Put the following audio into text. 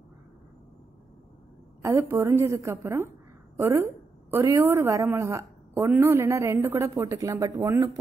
அது பொரிஞ்சதுக்கப்புறம் ஒரே ஒரு வரமிளகா, ஒன்றும் இல்லைன்னா ரெண்டு கூட போட்டுக்கலாம். பட் ஒன்று.